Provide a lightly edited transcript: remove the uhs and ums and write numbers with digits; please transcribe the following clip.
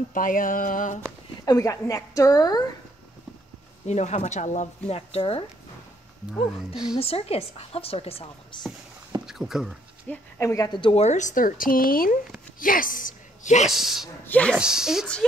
Fire. And we got Nektar. You know how much I love Nectar. Nice. Ooh, they're in the circus. I love circus albums. It's a cool cover. Yeah. And we got The Doors, 13. Yes. Yes. Yes. Yes. It's